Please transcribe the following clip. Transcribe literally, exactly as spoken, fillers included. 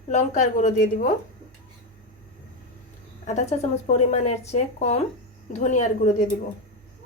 লঙ্কার গুঁড়ো দিয়ে দিব। আধা চা চামচ পরিমাণের চেয়ে কম ধনিয়ার গুঁড়ো দিয়ে দিব।